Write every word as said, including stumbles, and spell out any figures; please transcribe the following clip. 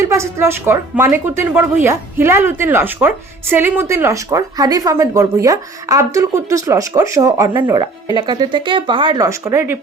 বাসিত লস্কর, মানিক Uddin Barbhuiya, Hilal Uddin Laskar, Selim Uddin Laskar, Hanif Ahmed Barbhuiya, Abdul Kuddus Laskar সহ অন্যান্যরা। এলাকাতে থেকে বাহার লস্করের রিপোর্ট।